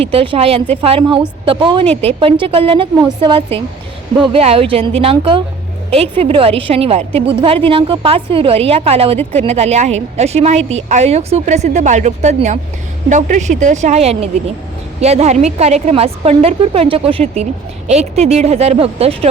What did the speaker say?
शीतल शहा यांचे form house Tapovan येथे पंचकल्याणक महोत्सवाचे भव्य आयोजन दिनांक 1 फेब्रुवारी शनिवार ते बुधवार दिनांक 5 फेब्रुवारी या कालावधीत करण्यात आले आहे, अशी माहिती आयोजक सुप्रसिद्ध बालरोगतज्ञ डॉक्टर शीतल शहा यांनी दिली. या धार्मिक कार्यक्रमास पंढरपूर पंचक्रोशीतील 1 ते 1.5 हजार भक्त.